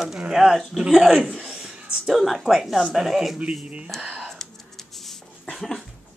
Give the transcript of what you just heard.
Gosh. Still not quite numb, but hey. Bleeding.